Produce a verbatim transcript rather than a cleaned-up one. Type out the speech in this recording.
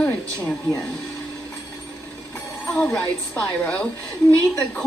Current champion. All right, Spyro, meet the.